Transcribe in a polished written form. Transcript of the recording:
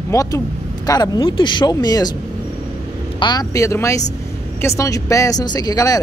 Moto, cara, muito show mesmo. Ah, Pedro, mas questão de peça, não sei o que. Galera,